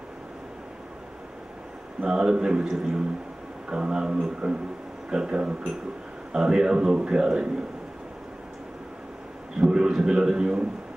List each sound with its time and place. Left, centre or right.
2.0 s a man's voice: centre
9.6 s a man's voice: centre